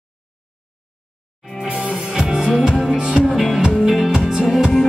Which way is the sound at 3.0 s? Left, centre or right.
Right.